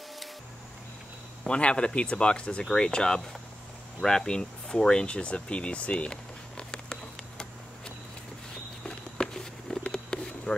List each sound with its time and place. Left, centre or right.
1.4 s speech: centre
4.0 s a sound: centre
8.8 s insect: centre